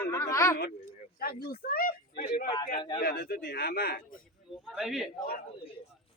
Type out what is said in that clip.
จากอยู่ไส เดี๋ยวสุดที่หามา อะไรพี่